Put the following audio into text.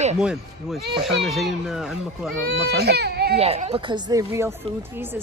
المهم لويز، فرحانة جايين عمك ومرت عمك؟ Yeah, because they're real foodies.